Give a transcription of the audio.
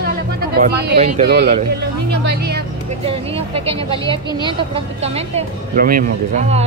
20 dólares. Los niños valían, de los niños pequeños valía 500 prácticamente. Lo mismo quizás.